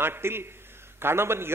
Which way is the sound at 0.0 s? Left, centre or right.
Right.